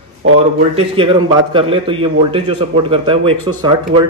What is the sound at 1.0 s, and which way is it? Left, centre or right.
A man's voice, centre.